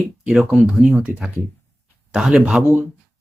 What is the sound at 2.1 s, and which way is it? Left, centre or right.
Speech, centre.